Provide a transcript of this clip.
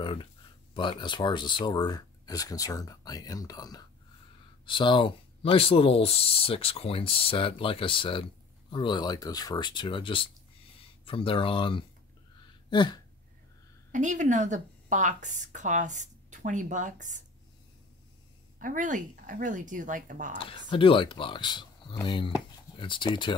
But as far as the silver is concerned, I am done. So, nice little 6 coin set. Like I said, I really like those first two. I just, from there on, eh. And even though the box cost 20 bucks, I really do like the box. I do like the box. I mean, it's detailed.